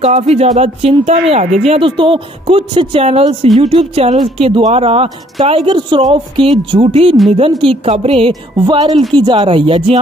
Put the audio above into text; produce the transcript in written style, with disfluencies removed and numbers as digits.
काफी ज्यादा चिंता में आ गए। जी हाँ दोस्तों, कुछ channels, YouTube channels के द्वारा टाइगर श्रॉफ के झूठी निधन की खबरें वायरल की जा रही है। जी।